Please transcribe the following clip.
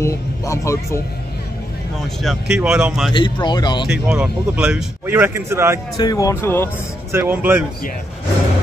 But I'm hopeful. Nice, yeah. Keep right on, mate. Keep right on. Keep right on. Up the Blues. What do you reckon today? 2-1 to us. 2-1 Blues? Yeah.